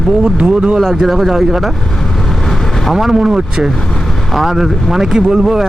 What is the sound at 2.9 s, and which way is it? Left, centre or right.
Speech, centre.